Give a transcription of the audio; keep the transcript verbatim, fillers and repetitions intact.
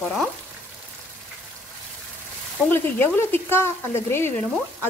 போகிறோம். உங்களுக்கு எவ்வளோ திக்காக அந்த கிரேவி வேணுமோ.